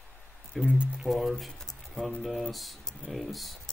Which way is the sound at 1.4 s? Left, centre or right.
Centre.